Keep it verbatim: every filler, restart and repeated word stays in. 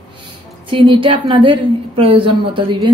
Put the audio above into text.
চিনিটা আপনাদের প্রয়োজন মতো দিবেন।